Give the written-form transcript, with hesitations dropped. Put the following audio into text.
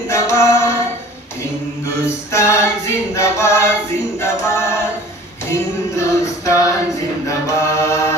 Zindabad, Hindustan Zindabad, Zindabad, Hindustan Zindabad.